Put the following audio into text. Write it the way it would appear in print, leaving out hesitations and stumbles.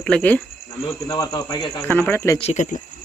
అట్లాగే కనపడట్లేదు చీకట్లో.